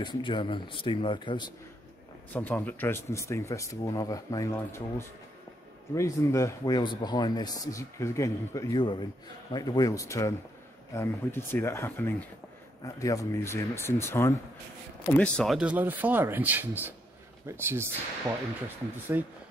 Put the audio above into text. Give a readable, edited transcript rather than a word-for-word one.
Different German steam locos, sometimes at Dresden Steam Festival and other mainline tours. The reason the wheels are behind this is because, again, you can put a euro in, make the wheels turn. We did see that happening at the other museum at Sinsheim. On this side, there's a load of fire engines, which is quite interesting to see.